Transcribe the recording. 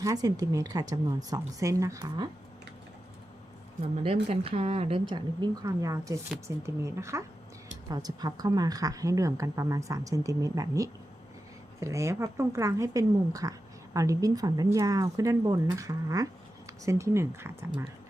5 เซนติเมตรค่ะจำนวน 2 เส้นนะคะ เรามาเริ่มกันค่ะ เริ่มจากริบบิ้นความยาว 70 เซนติเมตรนะคะ เราจะพับเข้ามาค่ะ ให้เหลื่อมกันประมาณ3 เซนติเมตรแบบนี้ เสร็จแล้วพับตรงกลางให้เป็นมุมค่ะ เอาริบบิ้นฝั่งด้านยาวขึ้นด้านบนนะคะ เส้นที่ 1 ค่ะจะมา